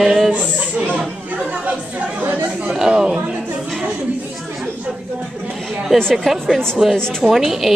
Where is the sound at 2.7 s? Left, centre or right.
Centre.